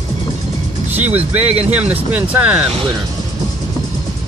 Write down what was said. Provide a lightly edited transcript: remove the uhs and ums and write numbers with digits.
She was begging him to spend time with her.